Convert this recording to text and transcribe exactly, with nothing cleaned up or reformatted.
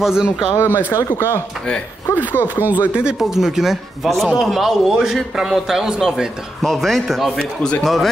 Fazer no carro é mais caro que o carro. É. Quanto que ficou? Ficou uns oitenta e poucos mil aqui, né? Valor normal hoje pra montar é uns noventa. noventa? noventa com os equipamentos.